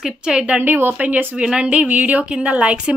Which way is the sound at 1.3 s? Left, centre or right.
Right.